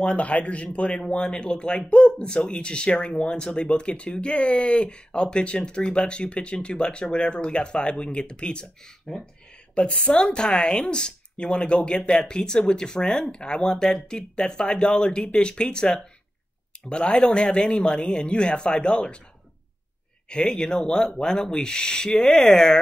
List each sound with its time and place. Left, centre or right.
0.0 s speech: left
9.8 s speech: left
20.2 s speech: centre